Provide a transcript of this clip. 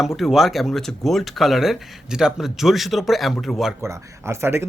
Embroidery work এবং রয়েছে gold কালারের, যেটা আপনার জরি সুতোর উপরে এমব্রয়ডারি ওয়ার্ক করা। আর সাইডে কিন্তু।